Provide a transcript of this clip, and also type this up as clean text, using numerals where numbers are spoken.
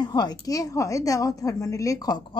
হয়, কে হয়? The author মানে লেখক।